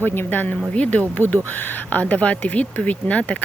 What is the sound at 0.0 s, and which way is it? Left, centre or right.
Speech, left.